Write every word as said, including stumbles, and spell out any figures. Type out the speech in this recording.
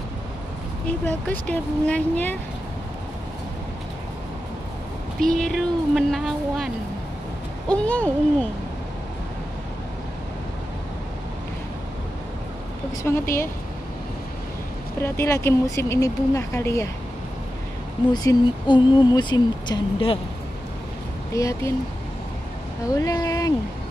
Ih, bagus deh bunganya. Biru menawan. Ungu, ungu. Bagus banget ya. Berarti lagi musim ini bunga kali ya. Musim ungu, musim janda. Liatin. Hauleng.